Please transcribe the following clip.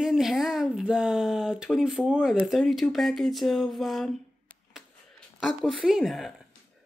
Didn't have the 24 or the 32 packets of Aquafina.